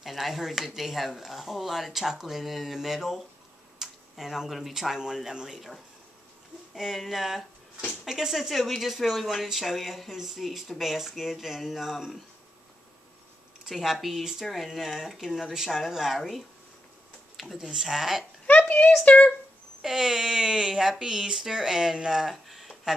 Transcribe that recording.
And I heard that they have a whole lot of chocolate in the middle, and I'm going to be trying one of them later. And I guess that's it. We just really wanted to show you his Easter basket and say Happy Easter and get another shot of Larry with his hat. Happy Easter! Hey, Happy Easter, and have